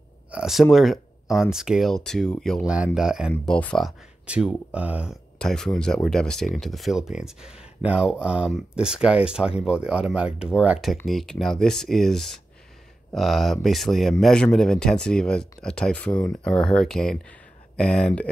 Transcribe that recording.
Similar on scale to Yolanda and Bopha, two typhoons that were devastating to the Philippines. Now, this guy is talking about the automatic Dvorak technique. Now, this is basically a measurement of intensity of a typhoon or a hurricane, and